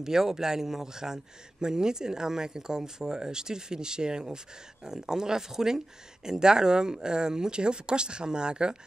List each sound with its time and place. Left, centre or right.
0.0 s speech: centre